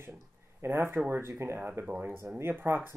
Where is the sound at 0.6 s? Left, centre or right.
Right.